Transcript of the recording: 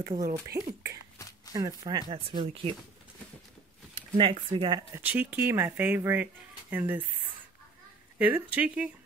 With a little pink in the front. That's really cute. Next, we got a Cheeky, my favorite in this. Is it a Cheeky?